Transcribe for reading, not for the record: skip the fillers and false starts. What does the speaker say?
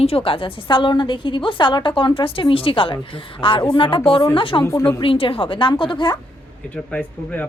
নিচেও কাজ আছে। সালোয়ারটা দেখিয়ে দিব। সালোয়ারটা কন্ট্রাস্টে মিষ্টি কালার, আর ওড়নাটা বড় না, সম্পূর্ণ প্রিন্টের হবে। দাম কত ভাইয়া? এটার প্রাইস পড়বে।